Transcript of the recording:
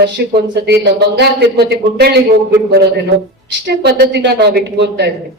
ವರ್ಷಕ್ಕೊಂದ್ಸತಿ ನಮ್ಮ ಬಂಗಾರ ತಿರುಪತಿ ಗುಂಡಳ್ಳಿಗೆ ಹೋಗ್ಬಿಟ್ಟು ಬರೋದೇನೋ, ಅಷ್ಟೇ ಪದ್ಧತಿನ ನಾವ್ ಇಟ್ಕೊಂತಾ ಇದ್ವಿ.